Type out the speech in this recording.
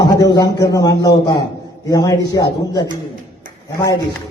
महादेव जानकरनं मांडला होता, ती MIDC अजून झालेली नाही. MIDC.